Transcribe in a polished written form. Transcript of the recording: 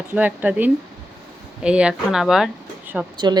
কাটলো একটা দিন, এই এখন আবার সব চলে।